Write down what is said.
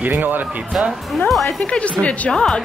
Eating a lot of pizza? No, I think I just need a jog.